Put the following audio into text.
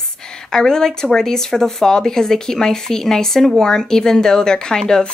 I really like to wear these for the fall because they keep my feet nice and warm, even though they're kind of